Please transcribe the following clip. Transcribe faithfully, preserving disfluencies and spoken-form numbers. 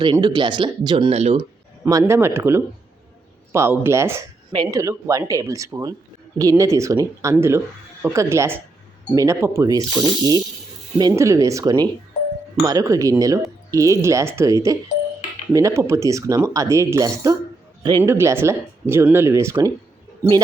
రెండు గ్లాసుల జొన్నలు, మందమటుకులు పావు గ్లాస్, మెంతులు one table spoon. గిన్నె తీసుకొని అందులో ఒక గ్లాస్ మినపప్పు వేసుకొని, ఈ మెంతులు వేసుకొని, మరొక గిన్నెలో ఏ గ్లాస్తో అయితే మినపప్పు తీసుకున్నామో అదే గ్లాస్తో రెండు గ్లాసుల జొన్నలు వేసుకొని మిన.